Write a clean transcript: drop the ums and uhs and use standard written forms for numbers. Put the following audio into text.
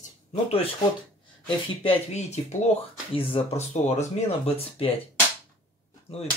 Ну, то есть ход fe5, видите, плох из-за простого размена bc5. Ну и